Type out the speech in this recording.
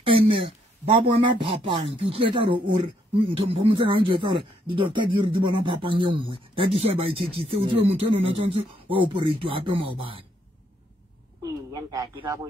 And ba bona phapang. Ke utlwile ka re o re ntho Mpho Motseng a njwetsa hore di-doctor di re di bona phapang e nngwe, that is why ba e tjhetjhitse. O tsebe motho eno o tshwanetse wa operate hape maobane. Eya ntate, ba.